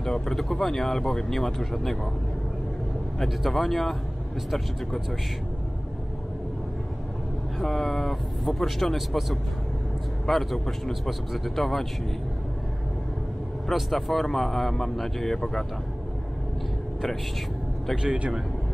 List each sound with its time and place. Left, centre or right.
0.0 s speech: centre
3.2 s speech: centre
7.6 s speech: centre
13.7 s speech: centre
17.9 s a man's voice: right